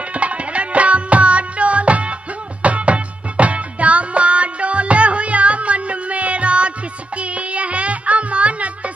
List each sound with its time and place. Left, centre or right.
0.1 s music: right